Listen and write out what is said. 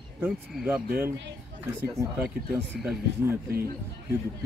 Tantos lugares belos, né, sem contar que tem uma cidade vizinha, tem Rio do